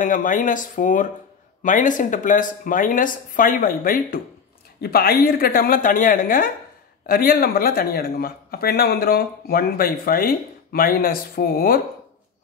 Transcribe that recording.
Minus 4 minus into plus minus 5i by 2. இப்போ ஐ இருக்கிற டேர்ம்லாம் தனியாக எடுங்க, ரியல் நம்பர்லாம் தனியாக எடுங்கம்மா. அப்போ என்ன வந்துடும்? 1 by 5 minus 4.